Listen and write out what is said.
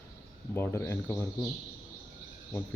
Border వెనక వరకు 1.